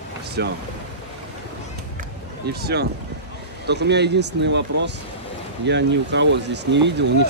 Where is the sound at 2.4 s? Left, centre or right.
Right.